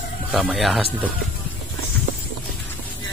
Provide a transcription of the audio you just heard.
Baka may ahas dito.